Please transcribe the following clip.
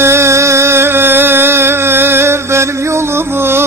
Benim yolumu.